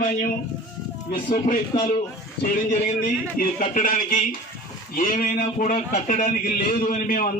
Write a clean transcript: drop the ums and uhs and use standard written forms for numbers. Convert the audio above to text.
విశ్వ ప్రయత్నాలు చేయడం జరిగింది. ఇది కట్టడానికి ఏమైనా కూడా కట్టడానికి లేదు అని మేము.